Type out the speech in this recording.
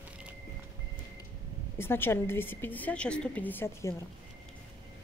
Изначально 250, сейчас 150 евро.